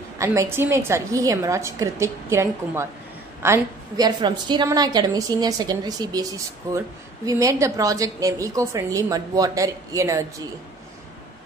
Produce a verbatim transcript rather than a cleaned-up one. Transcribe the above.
And my teammates are E. Hemaraj, Kritik, Kiran Kumar. And we are from Sri Ramana Academy Senior Secondary C B S E School. We made the project name Eco-Friendly Mud Water Energy.